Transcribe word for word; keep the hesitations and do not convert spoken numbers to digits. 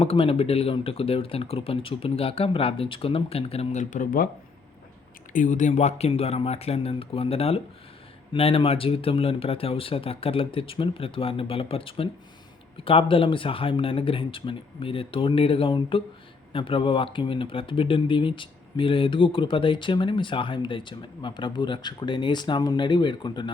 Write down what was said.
నమ్మకమైన బిడ్డలుగా ఉంటకు దేవుడు తన కృపను చూపును గాక. ప్రార్థించుకుందాం. కనికరం గల ప్రభువా, ఈ ఉదయం వాక్యం ద్వారా మాట్లాడినందుకు వందనాలు నాయన. మా జీవితంలోని ప్రతి అవసరత అక్కర్లకు తీర్చమని, ప్రతి వారిని బలపరచమని, మీ కాపుదల మీ సహాయం అనుగ్రహించమని, మీరే తోడునీడగా ఉంటూ నా ప్రభు వాక్యం విన్న ప్రతి బిడ్డను దీవించి మీరు ఎదుగు కృప దయచేయమని, మీ సహాయం దయచేయమని మా ప్రభు రక్షకుడైన యేసు నామమున అడిగి వేడుకుంటున్నాను.